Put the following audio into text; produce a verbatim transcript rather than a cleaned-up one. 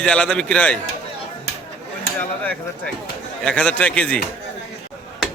আলাদা বিক্রি হয়? আলাদা এক হাজার টাকা। এক হাজার টাকা কেজি।